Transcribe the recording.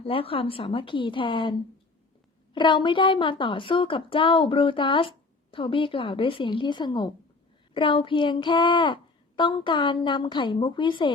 และความสามัคคีแทน เราไม่ได้มาต่อสู้กับเจ้าบรูตัส โทบี้กล่าวด้วยเสียงที่สงบ เราเพียงแค่ต้องการนำไข่มุกวิเศ